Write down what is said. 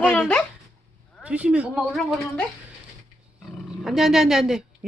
돼, 안 돼. 울렁거리는데? 조심해. 엄마 울렁거리는데? 안 돼, 안 돼, 안 돼, 안 돼.